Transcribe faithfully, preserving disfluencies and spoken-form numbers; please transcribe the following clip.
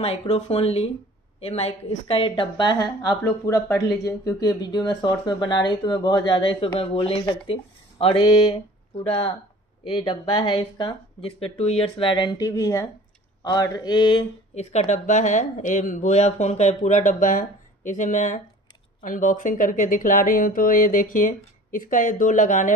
Microphone ली। ये mic, इसका ये डब्बा है, आप लोग पूरा पढ़ लीजिए क्योंकि ये वीडियो मैं शॉर्ट्स में बना रही हूँ तो मैं बहुत ज़्यादा इसे मैं बोल नहीं सकती। और ये पूरा ये डब्बा है इसका, जिस पे two years warranty भी है। और ये इसका डब्बा है, ये बोया फ़ोन का ये पूरा डब्बा है। इसे मैं अनबॉक्सिंग करके दिखला रही हूँ। तो ये देखिए, इसका ये दो लगाने।